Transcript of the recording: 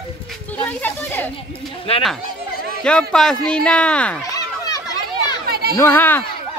Sudah lagi satu je. Nah. Cepat Nina. Nuha.